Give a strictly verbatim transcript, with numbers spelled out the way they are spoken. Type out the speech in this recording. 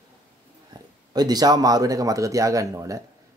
හරි. ඔය දිශාව මාරු වෙන එක මතක තියාගන්න ඕන.